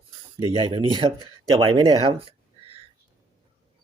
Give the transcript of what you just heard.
ใหญ่ๆแบบนี้ครับ จะไหวไหมเนี่ยครับ